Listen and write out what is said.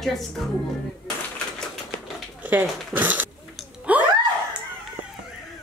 Dress cool. Okay.